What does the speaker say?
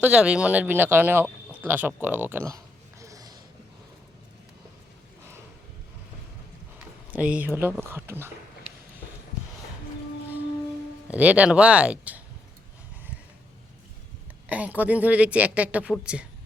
তো যাবেই, মনের বিনা কারণে ক্লাস অফ করাবো কেন? এই হলো ঘটনা। Red and white কদিন ধরে দেখছি একটা একটা ফুটছে।